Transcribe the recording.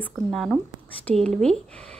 తీసుకున్నాను స్టీల్వి.